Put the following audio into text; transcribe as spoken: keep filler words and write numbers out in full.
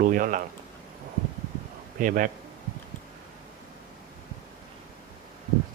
ดูย้อนหลัง Playback.